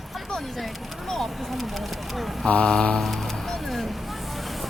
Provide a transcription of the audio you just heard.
한 번 이제 그 플로어 앞에서 한 번 넘어졌고 한 번은.